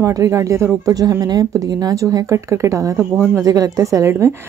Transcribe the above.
टमाटर ही काट लिया था और ऊपर जो है मैंने पुदीना जो है कट करके डाला था, बहुत मज़े का लगता है सैलड में।